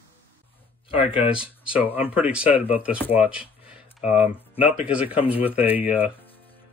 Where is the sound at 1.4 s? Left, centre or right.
Centre.